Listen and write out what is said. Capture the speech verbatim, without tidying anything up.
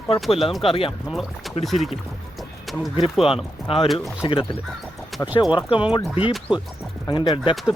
കുഴപ്പമില്ല, നമുക്കറിയാം, നമ്മൾ പിടിച്ചിരിക്കും, നമുക്ക് ഗ്രിപ്പ് കാണും ആ ഒരു ശിഖരത്തിൽ. പക്ഷേ ഉറക്കം അങ്ങോട്ട് ഡീപ്പ്, അങ്ങനെ ഡെപ്ത്.